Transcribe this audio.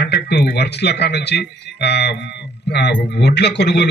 Contract వర్క్స్ల కానుంచి వడ్ల కొనుగోలు.